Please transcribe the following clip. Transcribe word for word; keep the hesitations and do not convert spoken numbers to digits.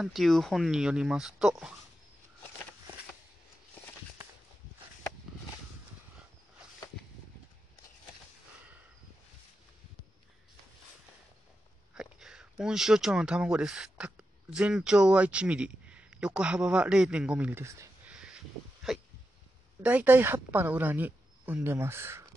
っていう本によりますと、はい、モンシロチョウの卵です。全長はいちミリ、横幅はれいてんごミリですね。はい。だいたい葉っぱの裏に産んでます。